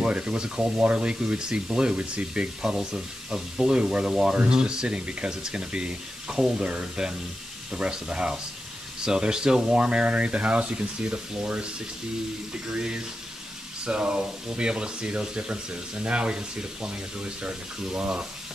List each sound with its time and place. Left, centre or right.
0.0 s speech: right
12.7 s speech: right